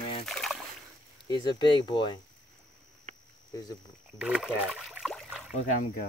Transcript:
Man. He's a big boy. He's a blue cat. Look at him go.